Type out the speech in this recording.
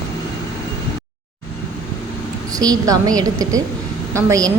Seat எல்லாமே எடுத்துட்டு நம்ம என்ன.